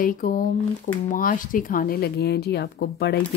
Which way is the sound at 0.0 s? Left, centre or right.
Left.